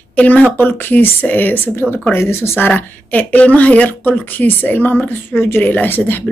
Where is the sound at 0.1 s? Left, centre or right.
Left.